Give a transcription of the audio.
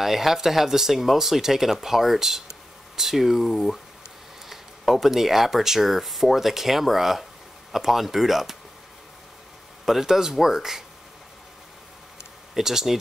I have to have this thing mostly taken apart to open the aperture for the camera upon boot up. But it does work. It just needs